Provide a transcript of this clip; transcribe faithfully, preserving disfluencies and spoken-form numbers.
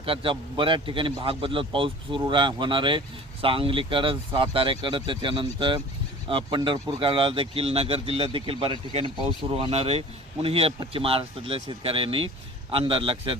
प्रकारच्या बऱ्याच ठिकाणी भाग बदलत पाऊस सुरू रा होणार आहे. सांगलीकडं, साताऱ्याकडं, त्याच्यानंतर अ, पंढरपूरकडं देखील, नगर जिल्ह्यात देखील बऱ्याच ठिकाणी पाऊस सुरू होणार आहे. म्हणून हे पश्चिम महाराष्ट्रातल्या शेतकऱ्यांनी अंदाज लक्षात.